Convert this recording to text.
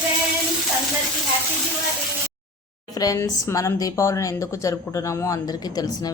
Friends, అందరికీ happy Diwali. Friends, మనం దీపావళిని ఎందుకు జరుపుకుంటున్నామో అందరికీ తెలిసిన.